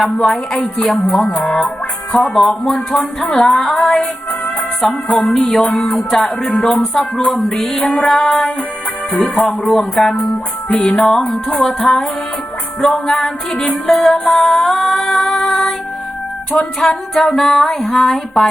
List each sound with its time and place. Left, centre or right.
0.3 s music: centre
0.9 s speech: centre
1.4 s music: centre
2.2 s speech: centre
2.6 s music: centre
3.0 s music: centre
4.9 s music: left
5.3 s music: centre
7.3 s speech: centre
7.6 s music: centre
11.2 s speech: centre
12.8 s music: centre
16.8 s music: centre